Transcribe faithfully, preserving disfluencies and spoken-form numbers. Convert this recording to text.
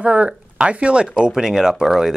I feel like opening it up early.